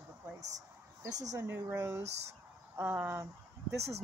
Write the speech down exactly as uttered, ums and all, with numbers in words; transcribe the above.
The place. This is a new rose. Um, this is